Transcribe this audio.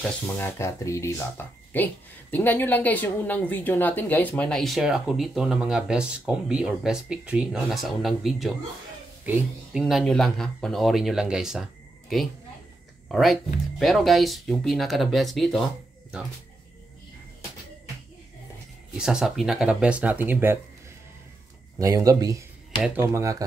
Mga ka-3D Lotto. Okay? Tingnan nyo lang guys yung unang video natin guys. May na-share ako dito ng mga best combi or best pick 3, no? Nasa unang video. Okay? Tingnan nyo lang ha. Panoorin nyo lang guys ha. Okay? Alright. Pero guys, yung pinaka the best dito, no? Isa sa pinaka the best nating i-bet ngayong gabi, heto mga ka